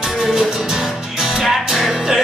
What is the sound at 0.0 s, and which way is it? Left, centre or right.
Music, centre.